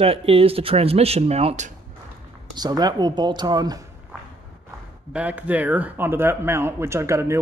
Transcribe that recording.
That is the transmission mount. So that will bolt on back there onto that mount, which I've got a new